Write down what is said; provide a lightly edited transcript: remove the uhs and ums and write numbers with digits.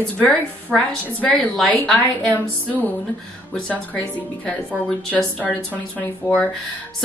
It's very fresh, it's very light. I am soon, which sounds crazy because we just started 2024.